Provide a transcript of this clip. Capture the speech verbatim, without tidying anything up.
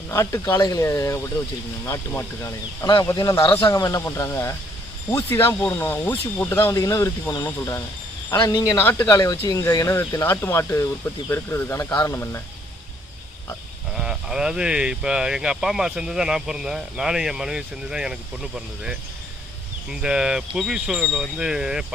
நாட்டு காளைகள் ஏகப்பட்டு வச்சுருக்கீங்க, நாட்டு மாட்டு காளைகள். ஆனால் பார்த்தீங்கன்னா அந்த அரசாங்கம் என்ன பண்ணுறாங்க, ஊசி தான் போடணும், ஊசி போட்டு தான் வந்து இனவிருத்தி பண்ணணும்னு சொல்கிறாங்க. ஆனால் நீங்கள் நாட்டு காளையை வச்சு இங்கே இனவிருத்தி நாட்டு மாட்டு உற்பத்தி பெருக்கிறதுக்கான காரணம் என்ன? அதாவது இப்போ எங்கள் அப்பா அம்மா சேர்ந்து தான் நான் பிறந்தேன். நானும் என் மனைவி சேர்ந்து தான் எனக்கு பொண்ணு பிறந்தது. இந்த புவி சூழல் வந்து.